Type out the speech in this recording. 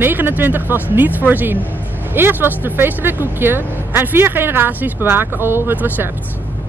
29 was niet voorzien. Eerst was het een feestelijk koekje en 4 generaties bewaken al het recept.